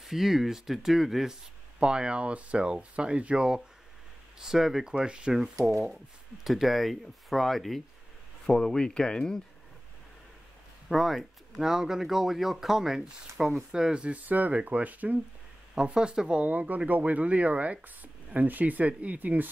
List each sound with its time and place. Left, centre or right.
0.0 s speech: centre
1.8 s speech: centre
5.7 s speech: centre
10.9 s speech: centre; by 15.1 s right
15.7 s speech: centre